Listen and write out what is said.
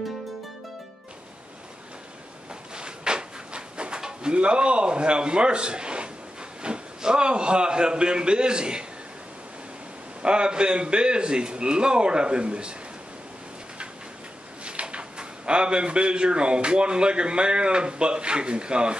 Lord have mercy. Oh, I have been busy. I've been busy. Lord, I've been busy. I've been busier than a one-legged man in a butt-kicking contest.